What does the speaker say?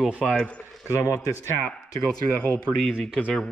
205 because I want this tap to go through that hole pretty easy because they're